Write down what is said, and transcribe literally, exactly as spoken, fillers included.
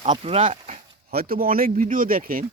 আপনারা হয়তো অনেক ভিডিও দেখেন।